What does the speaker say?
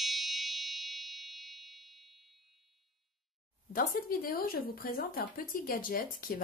Dans cette vidéo, je vous présente un petit gadget qui va